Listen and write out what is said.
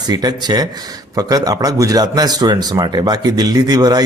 Seat જ છે, ફક્ત આપણા ગુજરાતના સ્ટુડન્ટ્સ માટે. બાકી દિલ્હીથી ભરાય.